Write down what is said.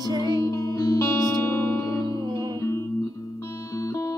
Taste you.